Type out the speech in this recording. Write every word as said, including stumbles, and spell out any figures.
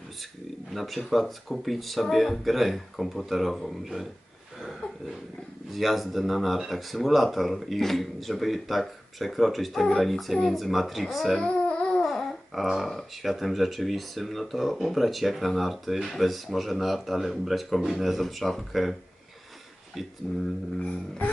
Na przykład kupić sobie grę komputerową, że zjazd na nartach, symulator, i żeby tak przekroczyć tę granicę między Matrixem a światem rzeczywistym, no to ubrać się jak na narty, bez może nart, ale ubrać kombinezon, czapkę i mm,